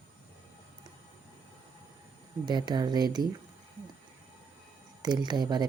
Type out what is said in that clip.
Batter ready. তেলটা এবারে।